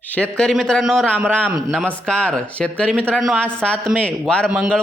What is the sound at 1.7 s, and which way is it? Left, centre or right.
Speech, centre.